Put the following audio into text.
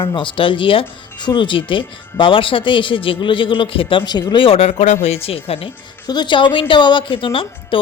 Nostalgia সুরুচিতে বাবার সাথে এসে যেগুলো যেগুলো খেতাম সেগুলোই অর্ডার করা হয়েছে এখানে। শুধু চাউমিনটা বাবা খেত না, তো।